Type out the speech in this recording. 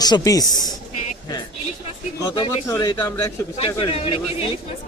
100 piece. হ্যাঁ, গত বছর এটা আমরা 120 টাকা করে বিক্রি করছি।